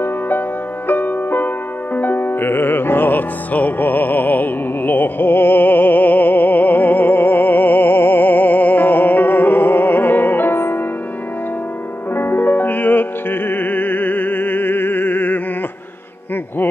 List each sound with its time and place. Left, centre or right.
0.8 s music: left
12.2 s music: left